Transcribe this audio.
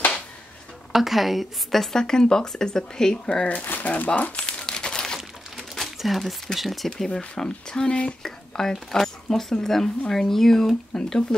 Okay, the second box is a paper box. To have a specialty paper from Tonic. Most of them are new and duplicate.